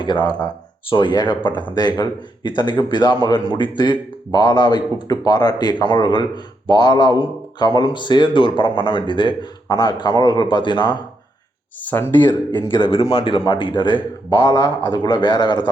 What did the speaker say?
மாட்டேங்கிறாரா? So ஏகப்பட்ட சந்தேகங்கள். இத்தனைக்கும் பிதாமகன் முடித்து பாலாவை கூப்பிட்டு பாராட்டிய கமல் அவர்கள், பாலாவும் கமலும் சேர்ந்து ஒரு படம் பண்ண வேண்டியது. ஆனால் கமல் அவர்கள் பார்த்தீங்கன்னா சண்டியர் என்கிற விருமாண்டியில் மாட்டிக்கிட்டாரு. பாலா அதுக்குள்ளே வேறு வேறு.